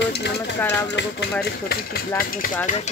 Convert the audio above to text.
दोस्त नमस्कार, आप लोगों को हमारी छोटी सी ब्लॉग में स्वागत।